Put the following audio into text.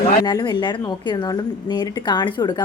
പറഞ്ഞാലും എല്ലാവരും നോക്കിയിരുന്നോണ്ടും നേരിട്ട് കാണിച്ചു കൊടുക്കാൻ.